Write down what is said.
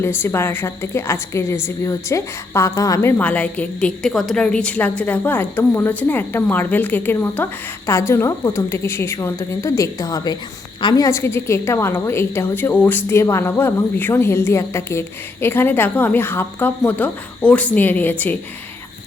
এসেছি বারাসাত থেকে। আজকের রেসিপি হচ্ছে পাকা আমের মালাই কেক। দেখতে কতটা রিচ লাগছে দেখো, একদম মনে হচ্ছে না একটা মার্বেল কেকের মতো। তার জন্য প্রথম থেকে শেষ পর্যন্ত কিন্তু দেখতে হবে। আমি আজকে যে কেকটা বানাবো এইটা হচ্ছে ওটস দিয়ে বানাবো এবং ভীষণ হেলদি একটা কেক। এখানে দেখো আমি হাফ কাপ মতো ওটস নিয়ে নিয়েছি।